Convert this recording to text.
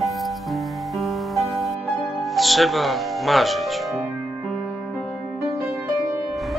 Trzeba marzyć.